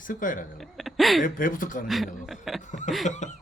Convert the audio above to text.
습관이라 저거. 내 배부터 까는 거야 저거.